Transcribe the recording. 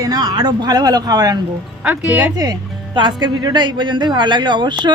না আরো ভালো ভালো খাবার আনবো, ঠিক আছে? তো আজকের ভিডিওটা এই পর্যন্তই, ভালো লাগলে অবশ্যই।